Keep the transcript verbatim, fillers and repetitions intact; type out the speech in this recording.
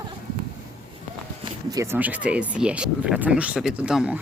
Wiedzą, że chcę je zjeść. Wracam już sobie do domu.